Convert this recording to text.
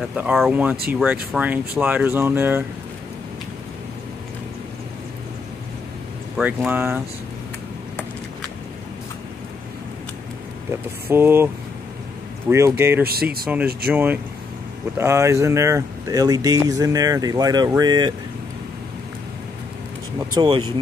Got the R1 T-Rex frame sliders on there. Brake lines. Got the full RealGator seats on this joint with the eyes in there, the LEDs in there, they light up red. It's my toys, you